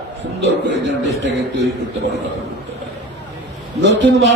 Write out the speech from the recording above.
সুন্দর করে যেন দেশটাকে তৈরি করতে পারে, গঠন করতে পারে। নতুন।